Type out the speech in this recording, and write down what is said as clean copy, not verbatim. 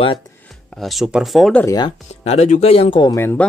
super folder ya. Nah, ada juga yang komen, Bang,